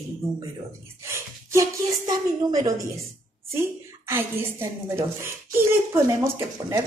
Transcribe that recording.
El número 10. Y aquí está mi número 10, ¿sí? Ahí está el número 10. Y le ponemos que poner.